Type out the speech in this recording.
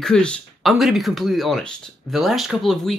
Because I'm going to be completely honest, the last couple of weeks